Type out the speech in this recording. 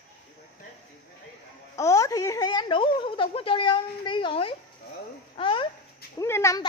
Ủa thì anh đủ thủ tục có cho đi rồi. Ừ. Cũng như năm.